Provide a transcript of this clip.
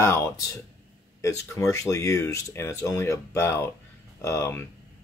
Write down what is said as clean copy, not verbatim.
It's commercially used, and it's only about